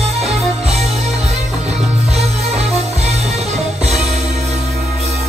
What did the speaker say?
(no speech)